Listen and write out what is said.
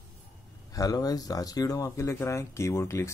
Hello guys, आज की video में आपके लेकर आए हैं कीबोर्ड क्लिक।